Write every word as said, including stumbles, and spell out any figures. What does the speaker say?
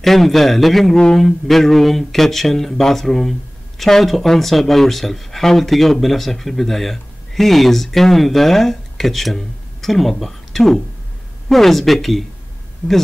In the living room, bedroom, kitchen, bathroom. Try to answer by yourself. حاول تجاوب بنفسك في البداية. He is in the kitchen. في المطبخ. Two. Where is Becky? This.